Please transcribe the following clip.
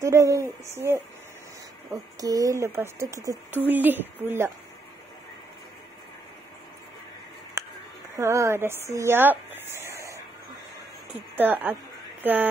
Tu dah siap. Okey, lepas tu kita tulis pula. Ha, dah siap. Kita akan